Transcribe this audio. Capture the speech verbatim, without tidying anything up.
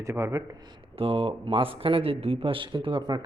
পারবেন। তো মাঝখানে যে দুই পাশে কিন্তু আপনার।